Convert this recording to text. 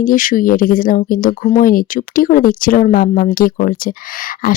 দিয়ে শুইয়ে রেখেছিলাম, ও কিন্তু ঘুমোয়নি, চুপটি করে দেখছিল ওর মাম্মাম কি করছে। আর